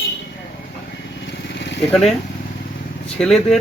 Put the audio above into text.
এখানে ছেলেদের।